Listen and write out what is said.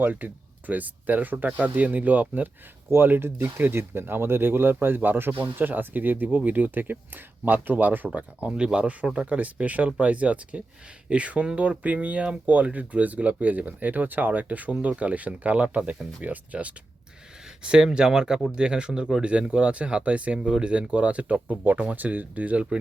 কোয়ালিটির ড্রেস 1300 টাকা দিয়ে নিলেও আপনার কোয়ালিটির দিক থেকে জিতবেন। আমাদের রেগুলার প্রাইস 1250, আজকে দিয়ে দিব ভিডিও থেকে মাত্র 1200 টাকা। অনলি 1200 টাকার স্পেশাল প্রাইসে আজকে এই সুন্দর প্রিমিয়াম কোয়ালিটির ড্রেসগুলো পেয়ে যাবেন। এটা হচ্ছে আরও একটা সুন্দর কালেকশন, কালারটা দেখেন viewers, just same জামার কাপড় দিয়ে এখানে সুন্দর করে ডিজাইন করা আছে, হাতায় সেমভাবে ডিজাইন করা আছে, top to bottom হচ্ছে ডিজিটাল প্রিন্ট।